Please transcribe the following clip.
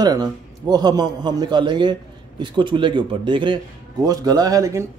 है ना, वो हम निकालेंगे इसको चूल्हे के ऊपर। देख रहे हैं गोश्त गला है लेकिन।